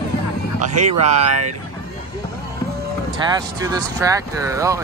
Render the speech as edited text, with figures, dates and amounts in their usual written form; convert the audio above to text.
A hayride attached to this tractor. Oh,